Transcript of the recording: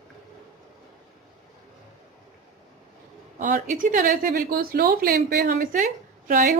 और इसी तरह से बिल्कुल स्लो फ्लेम पे हम इसे फ्राई।